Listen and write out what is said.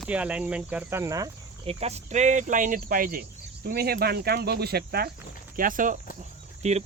Alignment करताना एका straight लाईनीत पाहिजे. तुम्ही हे बांधकाम बघू शकता की असं.